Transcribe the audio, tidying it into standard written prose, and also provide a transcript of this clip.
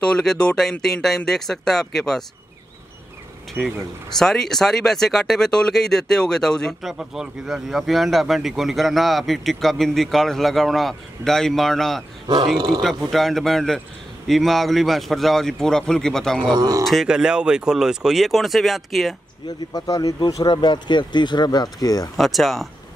तोल के 2 time 3 time देख सकता है आपके पास। ठीक है जी। सारी भैंसे कांटे पे तोल के ही देते होगे ताऊ जी? कांटे पर तोल के जी, अभी अंडा बैंडी को नहीं करना, अभी टिक्का बिंदी कालस लगाना, डाई मारना, सिंग टूटा फूटा एंड बैंड, ये मैं अगली भैंस पर जाओ जी, पूरा खुल के बताऊंगा आपको। ठीक है, ले आओ भाई, खोलो इसको। ये कौन से ब्यात की है? ये जी पता नहीं, दूसरा ब्यात की है, तीसरा ब्यात की है। अच्छा।